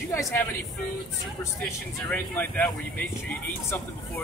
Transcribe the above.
Do you guys have any food superstitions or anything like that where you make sure you eat something before